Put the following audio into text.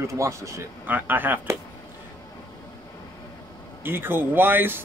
To watch this shit. I have to. Iko Uwais.